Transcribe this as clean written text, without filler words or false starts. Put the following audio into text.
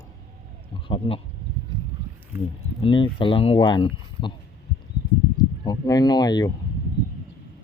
นะครับเนาะ นี่ อันนี้ก่ำลังหว่านเนาะ ออกน้อยๆ อยู่